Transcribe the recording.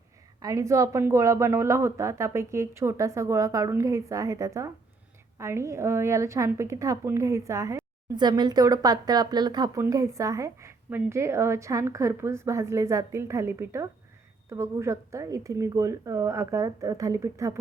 आणि जो आपण गोळा बनवला होता त्यापैकी एक छोटासा गोळा काढून घ्यायचा आहे त्याचा आणि याला छानपैकी थापून घ्यायचा आहे. जमेल तेवढं पातळ आपल्याला थापून घ्यायचं आहे, म्हणजे छान खरपूस भाजले जातील थालीपीठं. तर बघू शकता इथे मी गोल आकारात थालीपीठ थापून.